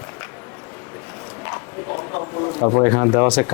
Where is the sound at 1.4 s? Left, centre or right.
Left.